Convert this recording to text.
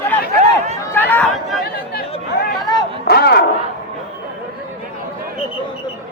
हा.